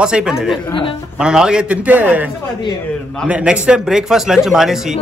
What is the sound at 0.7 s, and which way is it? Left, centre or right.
Speech, centre.